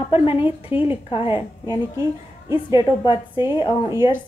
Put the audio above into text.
पर मैंने 3 लिखा है, यानी कि इस date of birth से ईयर।